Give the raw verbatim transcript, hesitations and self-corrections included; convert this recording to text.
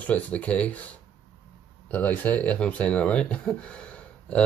Straight to the case. Did I say it? Yeah, if I'm saying that right.